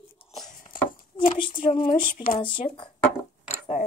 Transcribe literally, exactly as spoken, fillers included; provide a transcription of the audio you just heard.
Yapıştırılmış birazcık.